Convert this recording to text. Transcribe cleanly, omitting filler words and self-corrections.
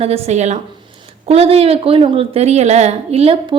செய்யலாம். குலதெய்வ கோயில் உங்களுக்கு தெரியலை, இல்லை.